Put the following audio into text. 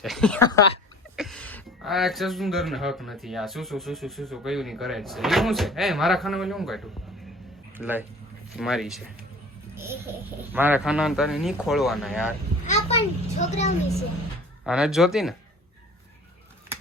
આ એક સુંદર ને હક નથી. આ શું શું શું શું શું શું કયું નહીં કરે જ છે. એ શું છે? એ મારા ખાનામાં શું કાઢ્યું? લઈ, મારી છે. મારા ખાના તારે નહીં ખોલવાના યાર. આ પણ છોકરાઓની છે. આને જ જોતી ને.